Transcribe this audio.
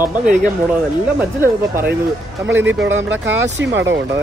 അപ്പം കഴിക്കാൻ പോണോ, എല്ലാം മനസ്സിലാവും ഇപ്പൊ പറയുന്നത്. നമ്മൾ ഇനിയിപ്പോ ഇവിടെ നമ്മുടെ കാശി മഠമുണ്ട്.